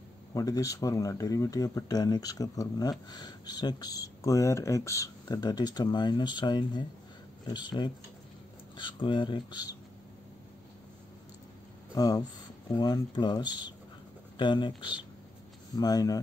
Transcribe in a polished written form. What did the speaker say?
What is this formula? Derivative of tan x का formula sec square x, that is the minus sign है, plus sec square x of 1 plus tan x minus.